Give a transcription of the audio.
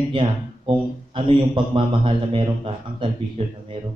Niya kung ano yung pagmamahal na meron ka, ang salvation na meron.